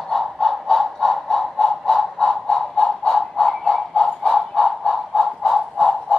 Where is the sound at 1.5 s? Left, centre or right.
Centre.